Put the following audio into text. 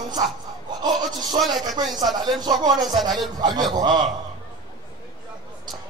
Sà ó ti sọ ọ́ lẹ́kẹ̀ẹ́ pé ìsàdàlẹ́lu sọ pé wọ́n náà ìsàdàlẹ́lu àbí ẹ̀kọ́.